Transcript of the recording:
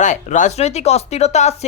রাজনৈতিক অস্থিরতা।